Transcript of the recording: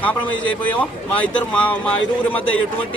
Compromise అయిపోయాము. మా ఇరువురి మధ్య ఎటువంటి